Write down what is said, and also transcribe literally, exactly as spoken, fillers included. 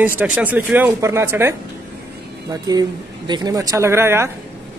Instructions लिखे हुए हैं, ऊपर ना चढ़े। बाकी देखने में अच्छा लग रहा है यार।